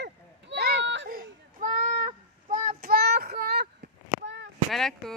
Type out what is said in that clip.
بالكو.